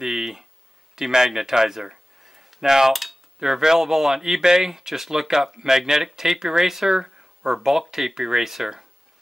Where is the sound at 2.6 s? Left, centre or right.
Centre.